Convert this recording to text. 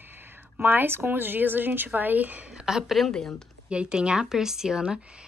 Mas com os dias a gente vai aprendendo. E aí tem a persiana.